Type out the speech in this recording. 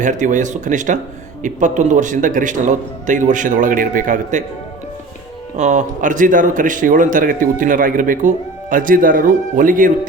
ಅಭ್ಯರ್ಥಿ ವಯಸ್ಸು ಕನಿಷ್ಠ 21 ವರ್ಷದಿಂದ ಗರಿಷ್ಠ 45 ವರ್ಷದ ಒಳಗಡೆ ಇರಬೇಕಾಗುತ್ತೆ. ಅರ್ಜಿದಾರರು ಕನಿಷ್ಠ 7ನೇ ತರಗತಿ ಉತ್ತೀರ್ಣರಾಗಿರಬೇಕು. ಅರ್ಜಿದಾರರು ಹೊಲಿಗೆ ವೃತ್ತಿ.